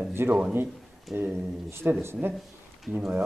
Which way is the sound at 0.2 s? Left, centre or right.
Right.